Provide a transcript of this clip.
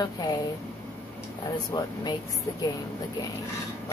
Okay. That is what makes the game the game.